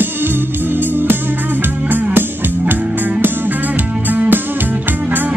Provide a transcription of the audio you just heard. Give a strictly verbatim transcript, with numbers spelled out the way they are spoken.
(no speech)